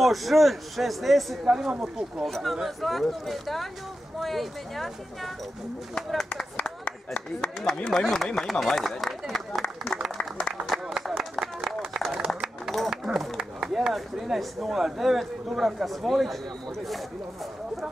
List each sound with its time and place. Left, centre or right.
0.0 s a man's voice: centre
1.4 s a man's voice: centre
7.9 s a man's voice: centre
10.1 s applause: centre
10.7 s run: centre
12.6 s a sound: centre
12.9 s speech: centre